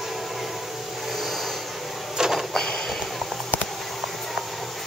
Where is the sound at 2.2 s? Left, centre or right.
Right.